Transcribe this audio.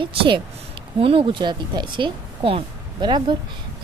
છે. હુનું ગુજરાતી થાય છે કોણ, બરાબર?